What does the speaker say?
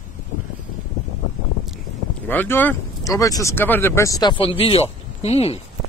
Well, do I always discover the best stuff on video.